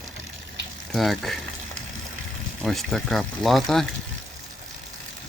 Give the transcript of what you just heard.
Так, ось така плата.